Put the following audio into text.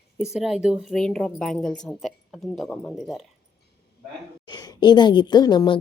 ಈ ಸಲ ಇದು rain drop bangles ಅಂತೆ, ಅದನ್ನು ತೊಗೊಂಬಂದಿದ್ದಾರೆ. ಇದಾಗಿತ್ತು ನಮ್ಮ.